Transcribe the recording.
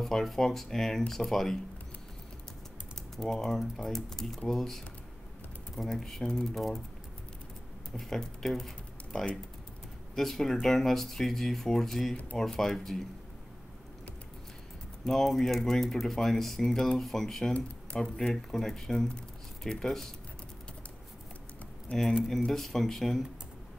Firefox and Safari. Var type equals connection dot effective type. This will return us 3G, 4G or 5G. Now we are going to define a single function, update connection status, and in this function